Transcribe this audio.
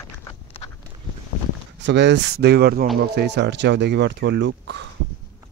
Show guys, ଦେଖିପାରୁଥିବ, unbox ହେଇସାରିଛି ଆଉ ଦେଖିପାରୁଥିବ look.